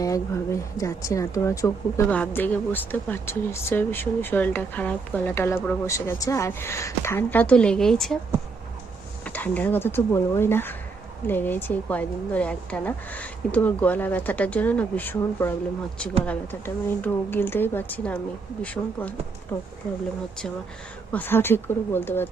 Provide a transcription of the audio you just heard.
একভাবে যাচ্ছে না। তোমরা চোখ মুখে ভাব দেখে বুঝতে পারছো নিশ্চয়ই ভীষণই শরীরটা খারাপ, গলা টলা পুরো বসে গেছে। আর ঠান্ডা তো লেগেইছে, ঠান্ডার কথা তো বলবোই না, লেগেইছে এই কয়দিন ধরে একটানা। কিন্তু আমার গলা ব্যথাটার জন্য না ভীষণ প্রবলেম হচ্ছে। গলা ব্যথাটা মানে ঢোক গিলতেই পারছি না আমি, ভীষণ প্রবলেম হচ্ছে আমার, কথাও ঠিক করে বলতে পারছি।